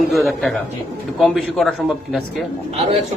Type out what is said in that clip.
2000 টাকা। একটু কম বেশি করা সম্ভব কিনা আজকে? আরো 100।